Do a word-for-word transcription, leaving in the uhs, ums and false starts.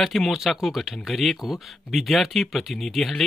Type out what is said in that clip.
विद्यार्थी मोर्चाको गठन गरिएको विद्यार्थी प्रतिनिधिहरूले।